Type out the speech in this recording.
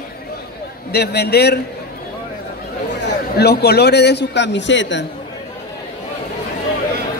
Defender los colores de su camiseta.